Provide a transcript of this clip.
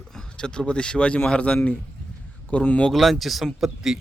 छत्रपती शिवाजी महाराजांनी करून मोगलांची संपत्ती.